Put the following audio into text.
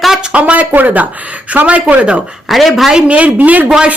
কাজ সময় করে দাও, সময় করে দাও। আরে ভাই, মেয়ের বিয়ের বয়স।